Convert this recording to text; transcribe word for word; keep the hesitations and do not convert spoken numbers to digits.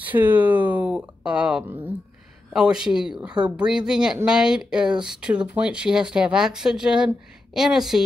To, um, oh, she, her breathing at night is to the point she has to have oxygen and a